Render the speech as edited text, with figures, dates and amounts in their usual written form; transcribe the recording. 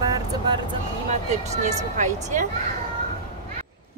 Bardzo, bardzo klimatycznie, słuchajcie.